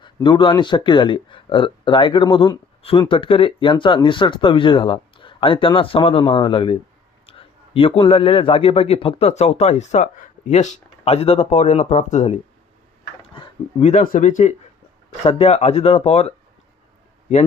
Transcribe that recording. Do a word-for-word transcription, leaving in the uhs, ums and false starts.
निवडून आणणे शक्य झाले. र- रायगडमधून सुनील तटकरे यांचा निसटता विजय झाला आणि त्यांना समाधान मानावे लागले. एकूण लढलेल्या जागेपैकी फक्त चौथा हिस्सा यश अजितदादा पवार यांना प्राप्त झाले. विधानसभेचे सध्या अजितदादा पवार.